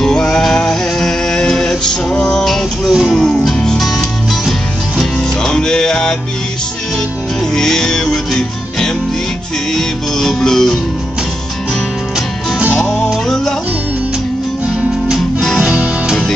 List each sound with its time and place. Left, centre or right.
0.0 s music: centre
2.9 s music: centre
3.4 s music: centre
5.4 s music: centre
7.5 s music: centre
12.7 s music: centre
15.6 s music: right